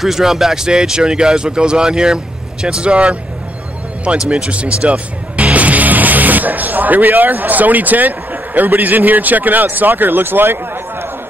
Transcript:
Cruising around backstage, showing you guys what goes on here. Chances are, find some interesting stuff. Here we are, Sony tent. Everybody's in here checking out soccer, it looks like.